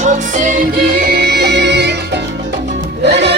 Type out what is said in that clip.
Çok sevdik.